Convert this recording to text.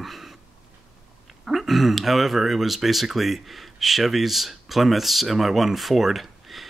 However, it was basically Chevy's, Plymouth's MI1 Ford.